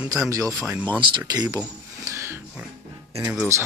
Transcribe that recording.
Sometimes you'll find Monster Cable or any of those.